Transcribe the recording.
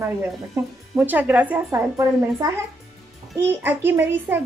Video reacción. Muchas gracias a él por el mensaje. Y aquí me dice: